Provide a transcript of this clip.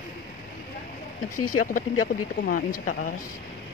Nagsisi ako ba't hindi ako dito kumain sa taas.